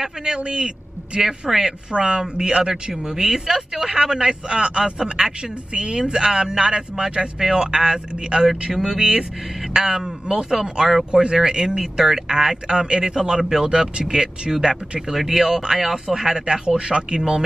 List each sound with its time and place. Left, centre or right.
0.2 s a man's voice: right
16.6 s a man's voice: right